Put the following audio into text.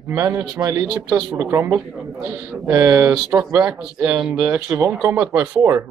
Managed my leadership test for the Crumble. Struck back and actually won combat by 4.